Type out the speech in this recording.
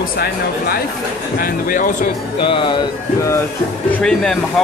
Sign of life, and we also train them how.